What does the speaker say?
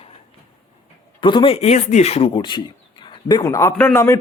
প্রথমে এস দিয়ে শুরু করছি। দেখুন, আপনার নামের